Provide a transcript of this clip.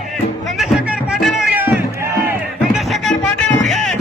ಚಂದ್ರಶೇಖರ್ ಪಾಟೀಲ್ ಅವರಿಗೆ, ಚಂದ್ರಶೇಖರ್ ಪಾಟೀಲ್ ಅವರಿಗೆ.